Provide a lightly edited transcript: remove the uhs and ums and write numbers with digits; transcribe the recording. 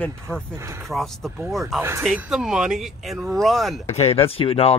Been perfect across the board. I'll take the money and run. Okay, that's cute and all.